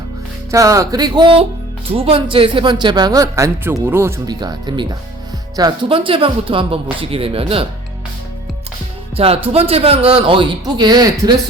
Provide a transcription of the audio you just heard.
자, 그리고 두 번째, 세 번째 방은 안쪽으로 준비가 됩니다. 자, 두 번째 방부터 한번 보시게 되면은, 자, 두 번째 방은 이쁘게 드레스